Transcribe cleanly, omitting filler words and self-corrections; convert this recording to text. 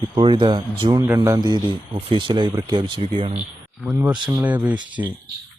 ഇപ്പോഴിതാ ജൂൺ 2-ാം തീയതി ഒഫീഷ്യലായി പ്രഖ്യാപിച്ചിരിക്കുകയാണ്. മുൻ വർഷങ്ങളെ അപേക്ഷിച്ച്.